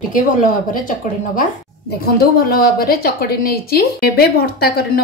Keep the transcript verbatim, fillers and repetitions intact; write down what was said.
ଟିକେ ଭଲ ଭାବରେ ଚକଡ଼ି ନେବା। ଦେଖନ୍ତୁ, ଭଲ ଭାବରେ ଚକଡ଼ି ନେଇଛି। ଏବେ ଭର୍ତ୍ତା କରି।